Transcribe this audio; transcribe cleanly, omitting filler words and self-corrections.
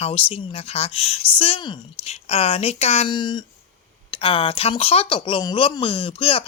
Housing นะคะ ซึ่ง ในการ ทำข้อตกลงร่วมมือเพื่อ